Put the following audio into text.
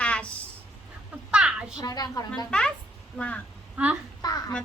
ช มันตา ขอดังๆขอดัง มันตัสมาก ฮะ มัน